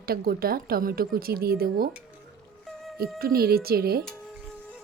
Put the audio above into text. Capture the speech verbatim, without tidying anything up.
একটা গোটা টমেটো কুচি দিয়ে দেবো, একটু নেড়ে চেড়ে।